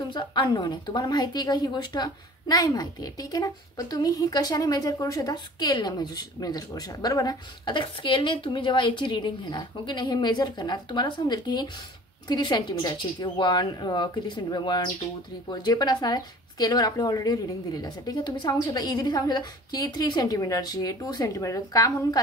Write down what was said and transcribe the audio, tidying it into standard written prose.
तुमचं अननोन आहे. तुम्हाला माहिती आहे का ही गोष्ट? नाही माहिती आहे, ठीक आहे ना. पण तुम्ही ही कशाने मेजर करू शकता? स्केलने मेजर करू शकता, बरोबर ना. आता स्केलने तुम्ही जेव्हा याची रिडिंग घेणार, ओके ना, हे मेजर करणार, तर तुम्हाला समजेल की ही किती सेंटीमीटरची, की वन किती सेंटीमीटर, 1, 2, 3, 4 जे पण असणार आहे, स्केलवर आपले ऑलरेडी रिडिंग दिलेलं असेल, ठीक आहे. तुम्ही सांगू शकता, इझिली सांगू शकता की 3 सेंटीमीटरची, 2 सेंटीमीटर का म्हणून.